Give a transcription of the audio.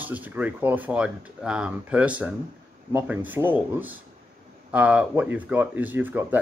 Degree qualified person mopping floors, what you've got is you've got that.